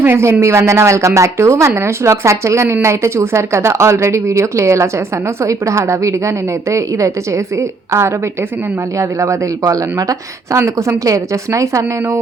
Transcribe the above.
Friends, నేను మీ Vandana. Welcome back to Vandana vlogs. యాక్చువల్గా నిన్న అయితే చూసారు కదా, already video clay ఎలా చేశాను. సో ఇప్పుడు హడావిడిగా నేనైతే ఇదైతే చేసి ఆరబెట్టేసి నేను మళ్ళీ ఆదిలాబాద్ వెళ్ళిపోవాలన్నమాట. సో అందుకోసం క్లే అయితే చేస్తున్నా. ఈసారి నేను